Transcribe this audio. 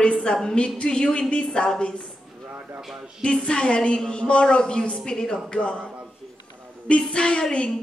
Submit to you in this service, desiring more of you, Spirit of God, desiring.